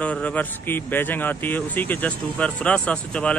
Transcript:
और रिवर्स की बैजिंग आती है, उसी के जस्ट ऊपर स्वराज 744।